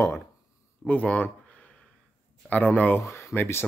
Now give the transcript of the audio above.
On. Move on. I don't know. Maybe some.